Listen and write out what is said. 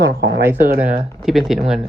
ส่วนของ riser ด้วยนะ ที่เป็นสีน้ำเงิน